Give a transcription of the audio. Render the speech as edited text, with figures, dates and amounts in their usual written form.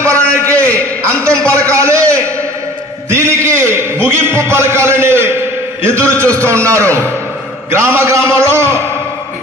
పరానికి అంతం పలకాలి, దీనికి ముగింపు పలకాలని ఎదురు చూస్తూ ఉన్నారు. గ్రామ గ్రామంలో.